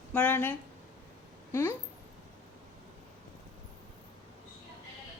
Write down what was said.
बाळाने? हं?